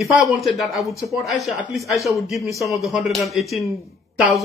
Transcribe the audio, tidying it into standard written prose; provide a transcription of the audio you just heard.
If I wanted that, I would support Aisha. At least Aisha would give me some of the 118,000.